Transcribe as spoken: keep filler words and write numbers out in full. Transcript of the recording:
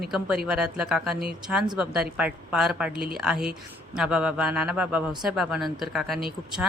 निकम परिवारातला काकांनी छान जबाबदारी पाड पार पाडलेली आहे. आबा बाबा, नाना बाबा, भाऊसाहेब बाबानंतर काकांनी खूप छान.